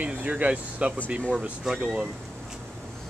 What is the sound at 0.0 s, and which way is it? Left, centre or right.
Speech, right.